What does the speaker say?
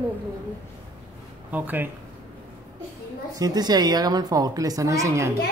Ok. Siéntese ahí, hágame el favor que le están enseñando.